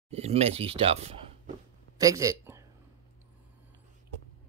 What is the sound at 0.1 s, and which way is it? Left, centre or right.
Speech, centre.